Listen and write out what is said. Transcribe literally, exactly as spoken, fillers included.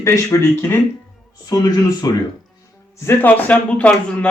beş bölü ikinin sonucunu soruyor. Size tavsiyem bu tarz durumlarda